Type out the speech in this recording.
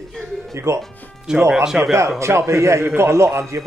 You've got a lot under your belt. Chubby, yeah, you've got a lot under your